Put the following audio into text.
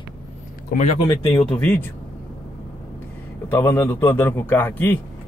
Como eu já comentei em outro vídeo, eu tô andando com o carro aqui.